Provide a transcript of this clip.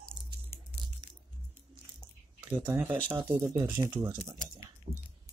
Kelihatannya kayak satu tapi harusnya dua, coba lihat ya.